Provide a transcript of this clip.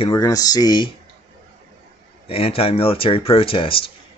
And we're going to see the anti-military protest.